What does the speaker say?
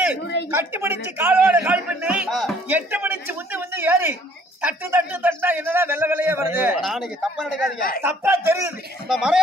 கட்டுப்பிடிச்சு காலோட கால் பண்ணி 8 மணிச்சு முந்தி முந்தி ஏறி தட்டு தட்டு தட்டுனா என்னதான் வெள்ளை வெள்ளையா வருது. நாளைக்கு தப்பா நினைக்காதீங்க. தப்பா தெரியுது. இந்த.